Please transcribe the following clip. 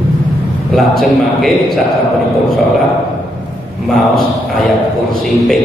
Lajeng mangke sasampunipun salat maos ayat kursi ping.